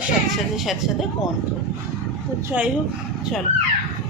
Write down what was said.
সাথে সাথে সাথে সাথে গন্ধ। তো যাই হোক, চলো।